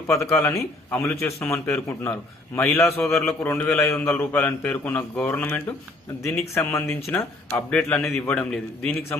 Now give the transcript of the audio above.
పథకాలని అమలు చేస్తున్నామని పేర్కొంటున్నారు. మహిళా సోదరులకు 2500 రూపాయలని పేర్కొన్న గవర్నమెంట్ దీనికి సంబంధించిన అప్డేట్లు అనేది ఇవ్వడం లేదు. దీనికి.